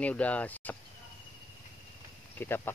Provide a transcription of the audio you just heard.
Ini udah siap kita pakai.